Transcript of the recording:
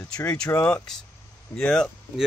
The tree trunks. Yep.